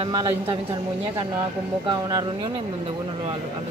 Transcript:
Además, el Ayuntamiento de Almuñécar nos ha convocado a una reunión en donde, bueno, a los